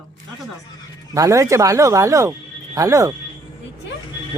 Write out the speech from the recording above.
ভালো হয়েছে, ভালো ভালো ভালো।